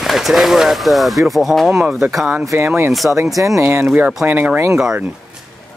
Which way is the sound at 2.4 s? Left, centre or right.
Right.